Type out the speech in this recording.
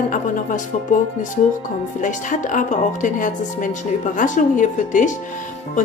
Aber noch was Verborgenes hochkommen. Vielleicht hat aber auch dein Herzensmensch eine Überraschung hier für dich.